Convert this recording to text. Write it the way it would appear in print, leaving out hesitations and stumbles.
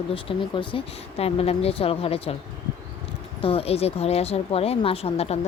দুষ্টামি করছে। তাই আমি বললাম যে চল ঘরে চল। তো এই যে ঘরে আসার পরে মা সন্ধ্যা টন্ধা।